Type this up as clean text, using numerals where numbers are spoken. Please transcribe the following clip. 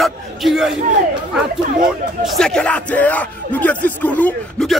Ki reyini a tout moun, se ke latè a, nou gen diskou nou, nou gen.